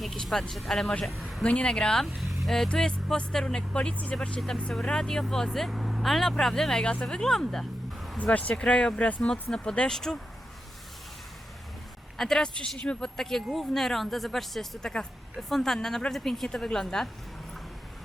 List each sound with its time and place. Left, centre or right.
0.0 s speech: centre
1.5 s speech: centre
2.0 s speech: centre
8.2 s speech: left
12.1 s speech: centre